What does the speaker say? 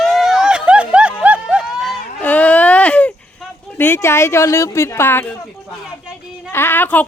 เอ้ย ดีใจจนลืมปิดปาก ขอบคุณผู้ใหญ่ใจดีนะ ขอบ